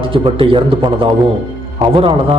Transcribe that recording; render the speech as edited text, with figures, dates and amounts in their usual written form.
பாதிக்கப்பட்டு இறந்து போனதாகவும் அவரால் தான்.